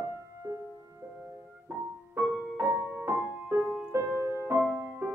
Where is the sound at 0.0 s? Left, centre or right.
Right.